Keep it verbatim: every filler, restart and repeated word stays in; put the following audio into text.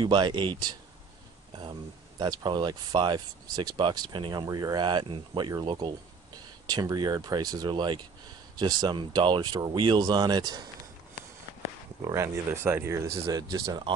Two by eight. Um, that's probably like five, six bucks depending on where you're at and what your local timber yard prices are like. Just some dollar store wheels on it. Go around the other side here. This is a just an